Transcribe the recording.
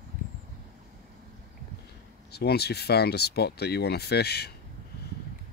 So once you've found a spot that you want to fish,